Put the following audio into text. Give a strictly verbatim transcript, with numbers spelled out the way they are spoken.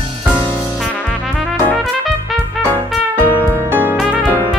(no speech)